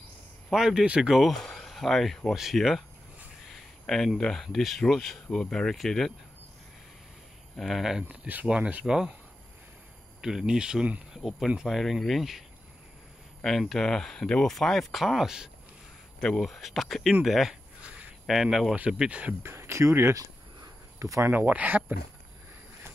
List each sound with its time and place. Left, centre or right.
0.5 s speech: centre
3.5 s a sound: centre
4.2 s speech: centre
7.5 s speech: centre
8.1 s speech: right
8.8 s speech: centre
10.2 s speech: centre
17.8 s a sound: centre
18.2 s speech: centre
19.4 s speech: right
21.0 s speech: right
21.3 s speech: right